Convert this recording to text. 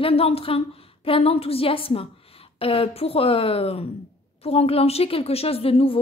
Plein d'entrain, plein d'enthousiasme pour enclencher quelque chose de nouveau.